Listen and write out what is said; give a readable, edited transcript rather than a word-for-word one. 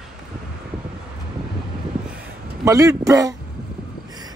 Mali bɛɛ.